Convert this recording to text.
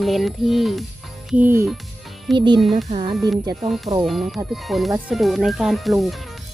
เน้นที่ดินนะคะ ดินจะต้องโปร่งนะคะ ทุกคนวัสดุในการปลูก